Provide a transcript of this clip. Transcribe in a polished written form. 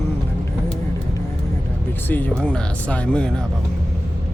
บิ๊กซีอยู่ข้างหน้าซ้ายมือนะครับผม